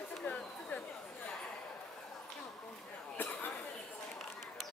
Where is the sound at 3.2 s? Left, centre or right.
Left.